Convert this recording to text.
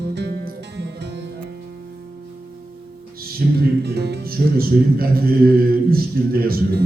Okumadan ya da? Şimdi şöyle söyleyeyim, ben üç dilde yazıyorum.